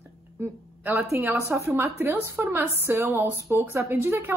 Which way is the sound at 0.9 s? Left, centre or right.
Right.